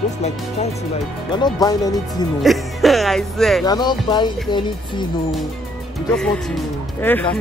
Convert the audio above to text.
Just like trying to like, we're not buying anything, no. I swear. We are not buying anything, no. We just want to.